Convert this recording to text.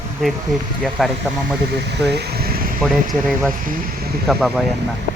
Bread भेट या कार्यक्रमामध्ये भेटतोय ओढ्याचे रहिवासी भिकाबाबा यांना.